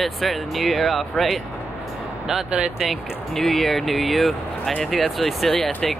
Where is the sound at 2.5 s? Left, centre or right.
Centre.